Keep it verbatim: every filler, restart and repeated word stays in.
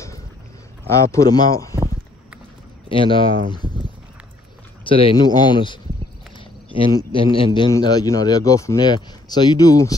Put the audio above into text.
I'll put them out and um, to their new owners, and and and then uh, you know, they'll go from there. So you do.